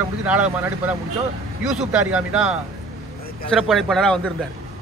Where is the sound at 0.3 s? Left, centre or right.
Centre.